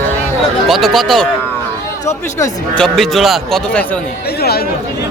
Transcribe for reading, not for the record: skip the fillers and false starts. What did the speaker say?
কত কত? 24 কইছি। 24 জোড়া। কত চাইছে উনি? এই জোড়া, এই জোড়া।